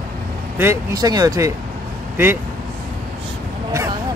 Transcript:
Dik, ngising ya, Dik. Dik.